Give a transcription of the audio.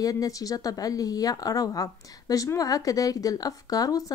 النتيجة طبعا اللي هي روعه. مجموعة كذلك ديال الأفكار.